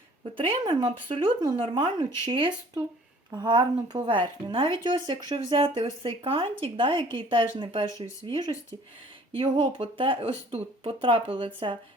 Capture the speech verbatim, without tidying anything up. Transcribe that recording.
Отримаємо абсолютно нормальну, чисту, гарну поверхню. Навіть ось, якщо взяти ось цей кантик, да, який теж не першої свіжості, його ось тут потрапила ця.